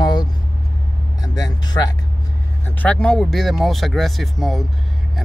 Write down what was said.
Mode, and then track. And track mode will be the most aggressive mode. And